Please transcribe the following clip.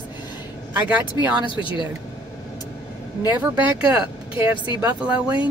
I got to be honest with you though. Never back up KFC buffalo wings.